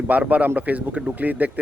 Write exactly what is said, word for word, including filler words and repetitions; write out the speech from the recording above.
বারবার আমরা ফেসবুকে ঢুকলেই দেখতে।